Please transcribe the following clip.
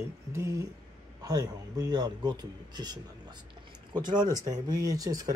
D-VR5 という機種になります。こちらはですね、VHS から